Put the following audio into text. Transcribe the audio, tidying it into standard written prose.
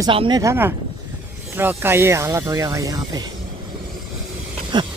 सामने था ना ट्रक का ये हालत हो गया भाई यहाँ पे।